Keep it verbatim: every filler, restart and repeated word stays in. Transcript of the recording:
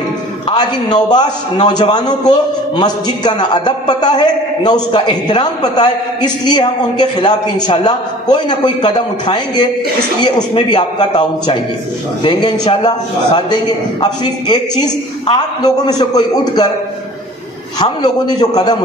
आज इन नौबाश नौजवानों को मस्जिद का ना अदब पता है, न उसका एहतराम पता है, इसलिए हम उनके खिलाफ इंशाअल्लाह कोई ना कोई कदम उठाएंगे, इसलिए उसमें भी आपका ताउन चाहिए। देंगे इंशाअल्लाह, साथ देंगे। अब सिर्फ एक चीज, आप लोगों में से कोई उठकर हम लोगों ने जो कदम।